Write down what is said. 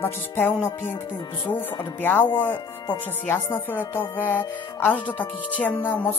Zobaczyć pełno pięknych bzów, od białych poprzez jasnofioletowe, aż do takich ciemno, mocno.